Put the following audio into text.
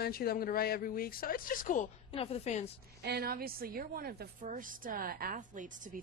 Entry that I'm going to write every week. So it's just cool, you know, for the fans. And obviously, you're one of the first athletes to be